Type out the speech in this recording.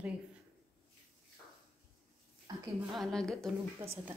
Ref. Aking mga alaga tulog pa sa taas.